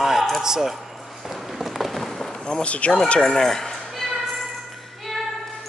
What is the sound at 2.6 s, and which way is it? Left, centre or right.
Speech, left.